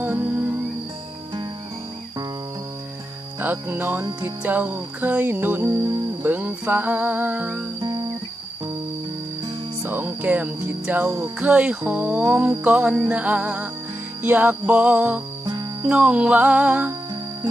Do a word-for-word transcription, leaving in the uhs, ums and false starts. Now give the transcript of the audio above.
น ตักนอนที่เจ้าเคยหนุนเบิ่งฟ้า สองแก้มที่เจ้าเคยหอมก่อนหน้า อยากบอก น้องว่า